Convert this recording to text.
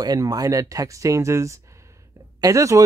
And minor text changes. It just really